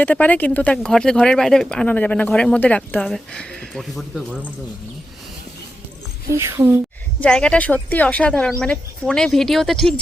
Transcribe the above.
যেতে পারে, কিন্তু তা ঘরের বাইরে আনানো যাবে না, ঘরের মধ্যে রাখতে হবে। পটি ফটি তো ঘরের মধ্যে হবে না? কি সুন্দর জায়গাটা, সত্যি অসাধারণ। মানে ফোনে ভিডিওতে ঠিক।